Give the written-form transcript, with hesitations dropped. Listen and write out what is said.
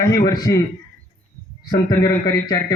काही वर्षी संत निरंकारी चॅरिटेबल.